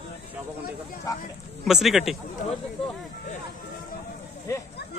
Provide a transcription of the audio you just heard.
ಬಸ್ರಿಕಟ್ಟಿ.